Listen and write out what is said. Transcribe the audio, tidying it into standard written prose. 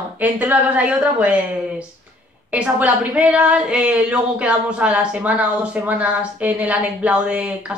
Entre una cosa y otra, pues esa fue la primera, luego quedamos a la semana o 2 semanas en el Anec Blau de